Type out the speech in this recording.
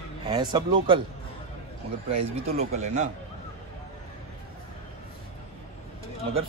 है सब लोकल, मगर प्राइस भी तो लोकल है ना। मगर।